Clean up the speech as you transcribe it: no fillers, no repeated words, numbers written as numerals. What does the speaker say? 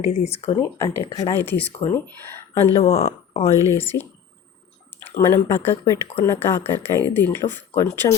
తీసుకొని, అంటే కడాయి తీసుకొని అందులో ఆయిల్ వేసి మనం పక్కకు పెట్టుకున్న కాకరకాయ దీంట్లో కొంచెం.